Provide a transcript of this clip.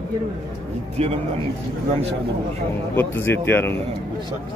7,5dan 37dan savdo bo'lishi. 37,5dan. 38.